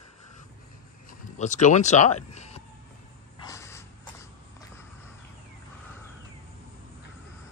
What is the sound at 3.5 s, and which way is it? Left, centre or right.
Snort, centre.